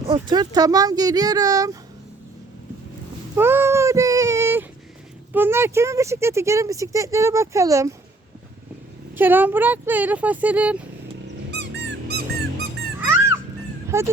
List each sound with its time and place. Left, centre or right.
0.0 s speech: right
3.3 s child singing: centre
5.3 s speech: centre
9.1 s speech: centre
11.5 s dog: right
13.9 s speech: centre